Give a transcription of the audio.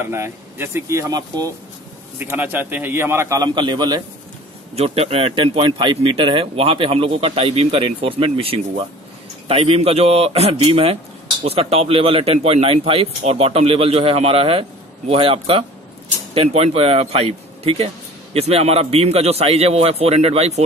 करना है। जैसे कि हम आपको दिखाना चाहते हैं, ये हमारा कॉलम का लेवल है जो 10.5 मीटर है। वहां पे हम लोगों का टाई बीम का रेनफोर्समेंट मिशिंग हुआ। टाई बीम का जो बीम है उसका टॉप लेवल है 10.95 और बॉटम लेवल जो है हमारा है वो है आपका 10.5, ठीक है। इसमें हमारा बीम का जो साइज है वो है 400 बाई 4।